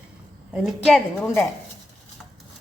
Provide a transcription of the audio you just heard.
அது நிற்காது உருண்டை.